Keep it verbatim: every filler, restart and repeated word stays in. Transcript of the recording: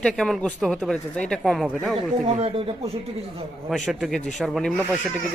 এটা কেমন গোস্ত হতে পারে চাচা? এটা কম হবে না ওগুলো থেকে? কম হবে, এটা এটা পঁয়ষট্টি কেজি ধরো। পঁয়ষট্টি কেজি, সর্বনিম্ন পঁয়ষট্টি কেজি।